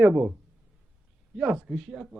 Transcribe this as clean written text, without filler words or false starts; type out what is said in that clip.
Ya bu. Yaz kış yak.